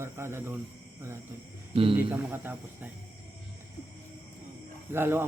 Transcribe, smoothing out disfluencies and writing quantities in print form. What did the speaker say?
Barkada doon. Wala doon. Hindi ka makatapos na. Lalo ang